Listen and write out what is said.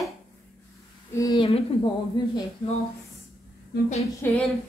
E é muito bom, viu, gente? Nossa, não tem cheiro.